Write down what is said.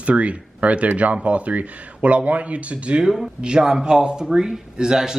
3, right there, John Paul 3. What I want you to do, John Paul 3, is actually